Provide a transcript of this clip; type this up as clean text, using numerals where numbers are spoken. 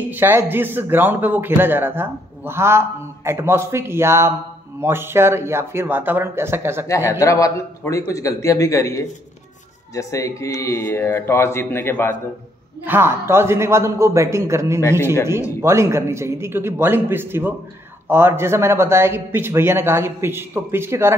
शायद जिस ग्राउंड पे वो खेला जा रहा था वहाँ एटमॉस्फेरिक या मॉइस्चर या फिर वातावरण ऐसा कह सकते हैं। हैदराबाद ने थोड़ी कुछ गलतियां भी करी है, जैसे कि टॉस जीतने के बाद। हाँ, टॉस जीतने के बाद उनको बैटिंग करनी नहीं चाहिए थी, बॉलिंग करनी चाहिए थी, क्योंकि बॉलिंग पिच थी वो। और जैसा मैंने बताया कि पिच, भैया ने कहा कि पिच, तो पिच के कारण।